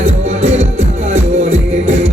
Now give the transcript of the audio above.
โดดีละกาโดดี